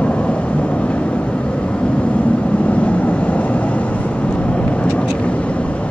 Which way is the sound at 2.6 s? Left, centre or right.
Left.